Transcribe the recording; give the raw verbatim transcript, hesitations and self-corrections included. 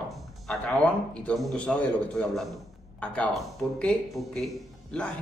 Acaban y todo el mundo sabe de lo que estoy hablando. Acaban. ¿Por qué? Porque la